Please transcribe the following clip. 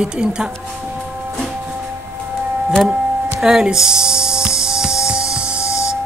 Hit enter, then else.